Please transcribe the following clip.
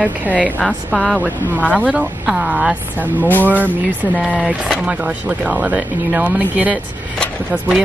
Okay, I spy with my little eye some more Mucinex. Oh my gosh, look at all of it. And you know I'm gonna get it because we